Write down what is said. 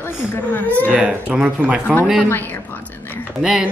Like a good amount of stuff. Yeah, so I'm going to put my phone in. I'm going to put my AirPods in there. And then